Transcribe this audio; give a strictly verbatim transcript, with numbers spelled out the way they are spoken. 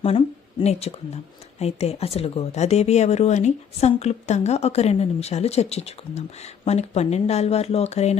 మనం నేర్చుకుందాం. అయితే అసలు గోదాదేవి ఎవరు అని సంక్లుప్తంగా ఒక రెండు నిమిషాలు చర్చించుకుందాం. మనకి పన్నెండు ఆళ్వార్లో ఒకరైన.